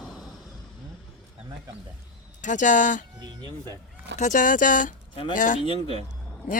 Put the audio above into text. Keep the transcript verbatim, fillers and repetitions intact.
응? 장난감들. 가자. 우리 인형들. 가자, 가자. 장난감 야. 인형들.